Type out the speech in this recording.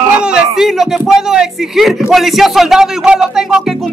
Puedo decir lo que puedo exigir. Policía, soldado, igual lo tengo que cumplir.